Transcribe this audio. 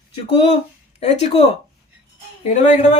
चिकू, ए चिकू, इकडे बघ, इकडे बघ.